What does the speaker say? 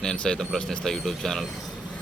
నేను సైతం ప్రశ్నిస్తా యూట్యూబ్ ఛానల్.